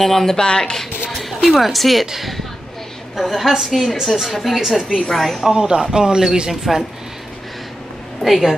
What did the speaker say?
And on the back, you won't see it. There's a husky and it says, I think it says Beatri. Oh, hold on. Oh, Louis in front. There you go.